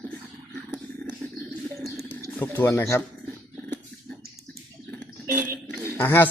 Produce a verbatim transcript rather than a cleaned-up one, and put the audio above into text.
ทบทวนนะครับ อ่ะห้า